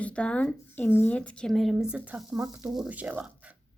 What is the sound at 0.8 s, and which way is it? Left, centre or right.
Speech, left.